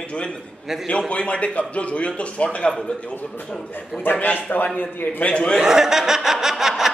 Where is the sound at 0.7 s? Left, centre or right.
Centre.